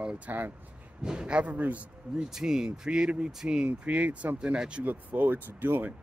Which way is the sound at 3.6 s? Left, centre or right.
Right.